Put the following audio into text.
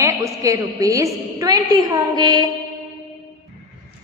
उसके ₹20 होंगे।